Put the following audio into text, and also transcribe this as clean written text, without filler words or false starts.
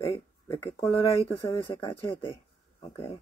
¿Ve? ¿Ve qué coloradito se ve ese cachete? Ok.